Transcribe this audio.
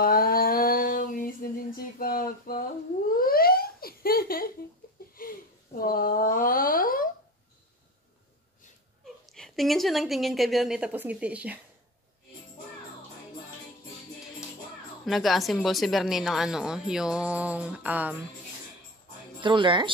Wow! Miss na din si Papa. Uy! Wow! Tingin siya ng tingin kay Bernie tapos ngiti siya. Nag-assemble si Bernie ng ano, yung stroller.